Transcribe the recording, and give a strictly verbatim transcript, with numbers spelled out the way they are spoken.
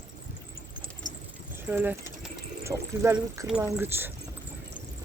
Şöyle çok güzel bir kırlangıç.